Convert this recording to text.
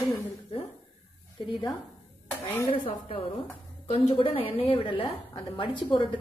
வந்துருக்குது, தெரியுதா? பயங்கர சாஃப்டாக வரும். கொஞ்சம் கூட நான் எண்ணெயே விடலை. அந்த மடிச்சு போடுறதுக்கு.